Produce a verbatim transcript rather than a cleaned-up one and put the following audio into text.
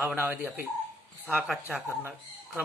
භාවනාවේදී අපි සාකච්ඡා කරන.